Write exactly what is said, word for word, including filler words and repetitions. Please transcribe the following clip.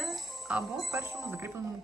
Або в першому закріпленому.